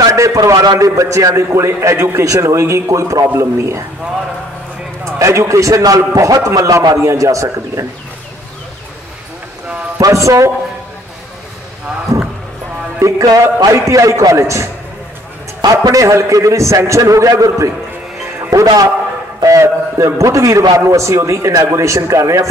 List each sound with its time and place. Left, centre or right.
0.0 s a sound: right
0.4 s a man's voice: right
5.0 s a man's voice: right
9.9 s a man's voice: right
13.0 s music: right
13.7 s a man's voice: right
15.9 s a man's voice: right
18.5 s music: right
19.4 s a man's voice: right